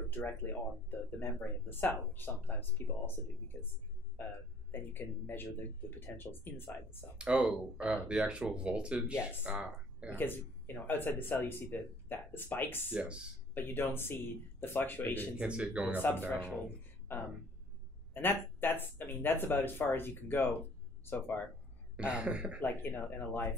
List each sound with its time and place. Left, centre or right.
0.8 s speech: left
4.2 s speech: left
7.2 s speech: centre
10.1 s speech: left
12.9 s speech: centre
13.6 s speech: left
15.3 s speech: centre
16.0 s speech: left
21.9 s speech: centre
22.6 s speech: left